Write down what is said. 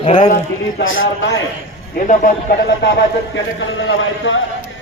दिली जाणार नाही. हे बस कडेला दाबायचं, त्याने कडेला लावायचं.